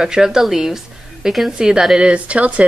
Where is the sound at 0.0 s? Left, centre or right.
Centre.